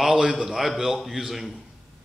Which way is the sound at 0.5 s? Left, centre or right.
Centre.